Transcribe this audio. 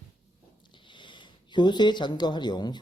효소의 작용과 활용.